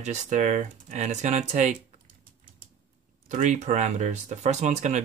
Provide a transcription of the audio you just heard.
Register, and it's gonna take three parameters. The first one's gonna